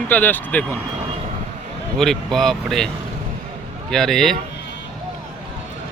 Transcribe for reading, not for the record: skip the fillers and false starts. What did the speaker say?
Just দেখুন, ওরে বাপ রে, কে রে।